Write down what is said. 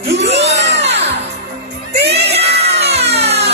Dua, tiga.